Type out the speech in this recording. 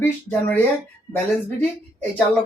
জানুয়ারি 1, balance BD এই 4 লক্ষ।